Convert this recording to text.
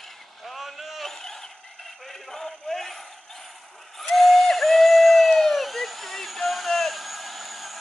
Oh no! Wait, wait! Yee-hoo! Victory donut!